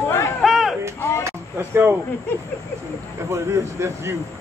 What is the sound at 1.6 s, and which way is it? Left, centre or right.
Speech, right.